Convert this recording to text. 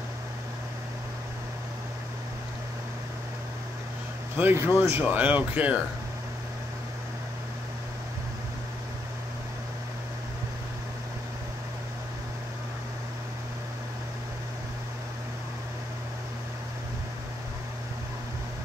Play commercial, I don't care.